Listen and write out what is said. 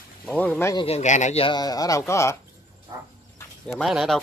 Ủa mấy cái gà này giờ ở đâu có hả? Giờ máy này ở đâu?